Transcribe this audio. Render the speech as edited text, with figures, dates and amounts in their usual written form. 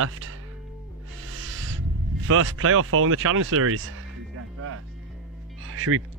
Left. First playoff hole in the Challenge Series. Who's going first? Should we?